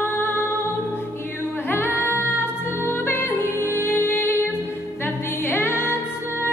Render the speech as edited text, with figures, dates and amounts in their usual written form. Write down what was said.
You have to believe that the answer.